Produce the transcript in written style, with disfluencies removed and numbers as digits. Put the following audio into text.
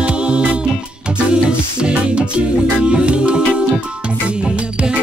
To sing to you. See, I've got.